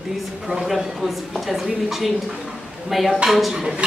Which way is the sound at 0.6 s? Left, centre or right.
Centre.